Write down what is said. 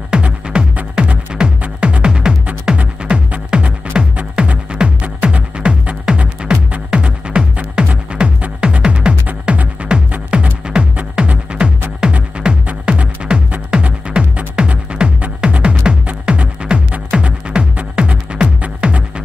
(no speech)